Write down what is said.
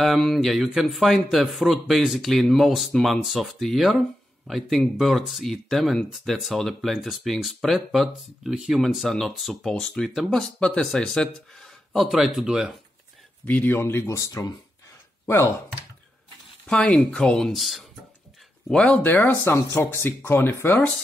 Yeah, you can find the fruit basically in most months of the year. I think birds eat them and that's how the plant is being spread, but humans are not supposed to eat them. But as I said, I'll try to do a video on Ligustrum. Well, pine cones. Well, there are some toxic conifers.